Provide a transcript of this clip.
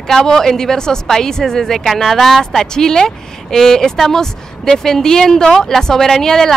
Cabo en diversos países, desde Canadá hasta Chile. Estamos defendiendo la soberanía de la